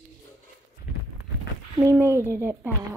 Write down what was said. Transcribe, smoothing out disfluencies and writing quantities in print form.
We made it back.